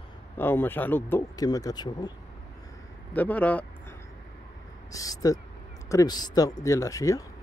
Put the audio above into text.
ها هما شعلوا الضوء كما كتشوفوا. دابا راه 6، قريب 6 ديال العشية.